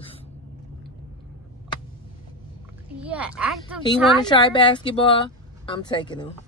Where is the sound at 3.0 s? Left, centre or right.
Centre.